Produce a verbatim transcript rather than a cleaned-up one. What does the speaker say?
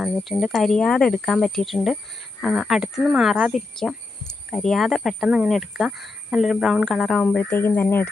വന്നിട്ടുണ്ട്. കരിയാതെ എടുക്കാൻ പറ്റിയിട്ടുണ്ട്. അടുത്തുനിന്ന് മാറാതിരിക്കുക, കരിയാതെ പെട്ടെന്ന് ഇങ്ങനെ എടുക്കുക. നല്ലൊരു ബ്രൗൺ കളറാകുമ്പോഴത്തേക്കും തന്നെ.